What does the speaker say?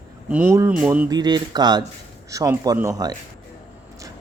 মূল মন্দিরের কাজ সম্পন্ন হয়।